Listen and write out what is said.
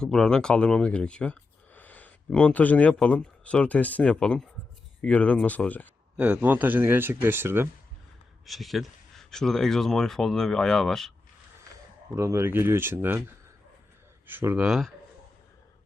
Buralardan kaldırmamız gerekiyor. Bir montajını yapalım. Sonra testini yapalım. Bir görelim nasıl olacak. Evet, montajını gerçekleştirdim. Bu şekil. Şurada egzoz manifolduna bir ayağı var. Buradan böyle geliyor içinden. Şurada.